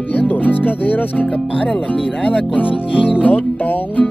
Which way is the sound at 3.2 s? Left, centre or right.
Left.